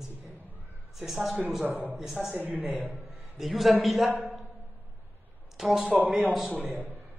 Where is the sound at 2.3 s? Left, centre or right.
Right.